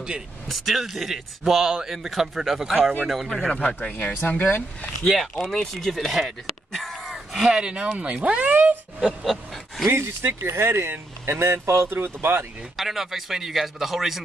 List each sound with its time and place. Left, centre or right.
0.5 s a man's voice: centre
3.4 s speech: centre
3.9 s speech: left
5.0 s speech: centre
7.5 s speech: centre
9.2 s a sound: centre
9.8 s speech: right
11.9 s speech: right
12.7 s a man's voice: centre